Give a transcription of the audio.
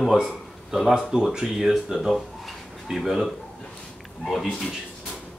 Was the last 2 or 3 years the dog developed body itch.